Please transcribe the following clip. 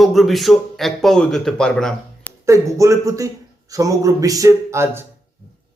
সমগ্র বিশ্ব এক পাও এগোতে পারবে না। তাই গুগলের প্রতি সমগ্র বিশ্বের আজ।